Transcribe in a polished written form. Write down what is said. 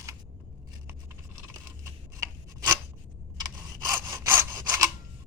(no speech)